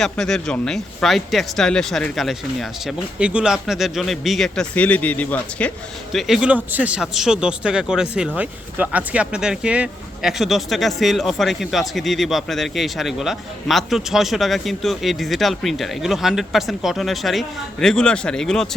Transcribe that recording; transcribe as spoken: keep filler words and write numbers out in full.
আপনাদের জন্য প্রাইড টেক্সটাইলের শাড়ির কালেকশন নিয়ে আসছে এবং এগুলো আপনাদের জন্য বিগ একটা সেলে দিয়ে দিব আজকে। তো এগুলো হচ্ছে সাতশো দশ টাকা করে সেল হয়। তো আজকে আপনাদেরকে একশো দশ টাকা সেল অফারে কিন্তু আজকে দিয়ে দিব আপনাদেরকে এই শাড়িগুলো মাত্র ছয়শো টাকা। কিন্তু এই ডিজিটাল প্রিন্টার, এগুলো হান্ড্রেড পার্সেন্ট কটনের শাড়ি, রেগুলার শাড়ি, এগুলো হচ্ছে।